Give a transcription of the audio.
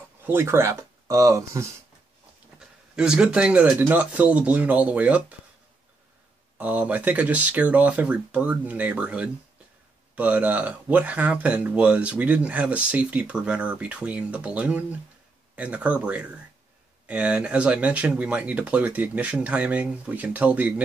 Holy crap. It was a good thing that I did not fill the balloon all the way up. I think I just scared off every bird in the neighborhood. But what happened was we didn't have a safety preventer between the balloon and the carburetor. And as I mentioned, we might need to play with the ignition timing. We can tell the ignition